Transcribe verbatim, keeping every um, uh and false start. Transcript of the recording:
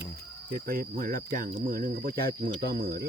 เฮ็ดไปเมื่อรับจ้างก็มื้อหนึงเขาบ่จ่ายมื้อต่อมื้อเด้.